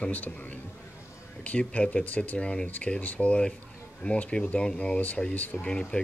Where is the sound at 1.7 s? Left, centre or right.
Left.